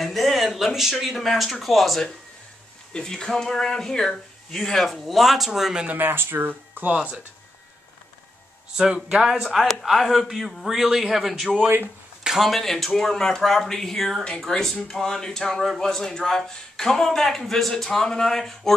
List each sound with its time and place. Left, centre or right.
0.0 s speech: centre
5.9 s speech: right
6.9 s speech: right
8.7 s speech: centre
12.2 s a sound: centre
12.4 s speech: centre